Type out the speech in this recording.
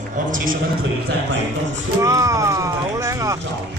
哦，骑士们腿在摆動，哇，好靚啊！